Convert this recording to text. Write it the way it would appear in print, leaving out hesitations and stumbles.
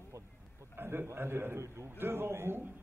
1, 2, 1, 2, 1, 2. Devant vous.